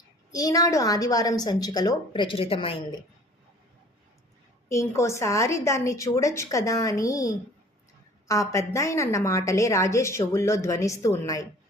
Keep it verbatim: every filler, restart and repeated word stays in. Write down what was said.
ఈనాడు ఆదివారం సంచికలో ప్రచురితమైంది. ఇంకోసారి దాన్ని చూడొచ్చు కదా అని ఆ పెద్దాయన అన్న మాటలే రాజేష్ చెవుల్లో ధ్వనిస్తూ ఉన్నాయి.